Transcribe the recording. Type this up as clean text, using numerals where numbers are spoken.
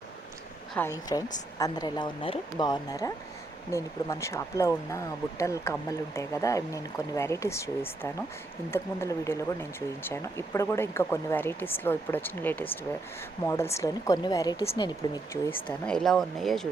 Hi friends, అందరు ఎలా ఉన్నారు? బాగున్నారా? నేను ఇప్పుడు మన షాప్లో ఉన్న బుట్టలు కమ్మలు ఉంటాయి కదా, అవి నేను కొన్ని వెరైటీస్ చూపిస్తాను. ఇంతకు ముందుల వీడియోలో కూడా నేను చూపించాను. ఇప్పుడు కూడా ఇంకా కొన్ని వెరైటీస్లో ఇప్పుడు వచ్చిన లేటెస్ట్ మోడల్స్లోని కొన్ని వెరైటీస్ నేను ఇప్పుడు మీకు చూపిస్తాను. ఎలా ఉన్నాయో.